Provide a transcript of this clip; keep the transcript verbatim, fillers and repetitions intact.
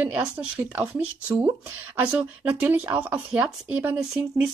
Den ersten Schritt auf mich zu. Also natürlich auch auf Herzebene sind